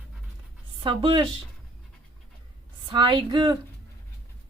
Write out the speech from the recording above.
Sabır, saygı.